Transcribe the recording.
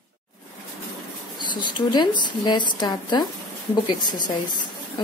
So students, let's start the book exercise.